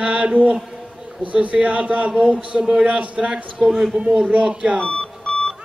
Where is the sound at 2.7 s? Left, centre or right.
Right.